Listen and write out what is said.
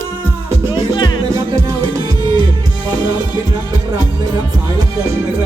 เรียนเชิญนะครับด้านหน้าเวทีต้อนรับมิตรรักนักรำนะครับสายลำวงนะครั